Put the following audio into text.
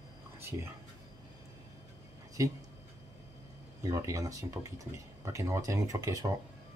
Así, vean. Así. Y lo riegan así un poquito, miren, para que no boten mucho queso.